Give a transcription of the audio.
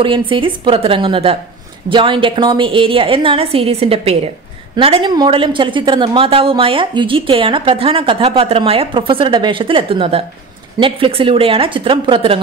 Korean series പുറത്തിറങ്ങുന്നത്. Joint economy area എന്നാണ് സീരീസിന്റെ പേര്. നടനും മോഡലും ചലച്ചിത്ര നിർമ്മാതാവുമായ യുജിറ്റയാണ് പ്രധാന കഥാപാത്രമായ പ്രൊഫസറുടെ വേഷത്തിലെത്തുന്നത്. നെറ്റ്ഫ്ലിക്സിലൂടെയാണ് ചിത്രം പുറത്തിറങ്ങുന്നത്.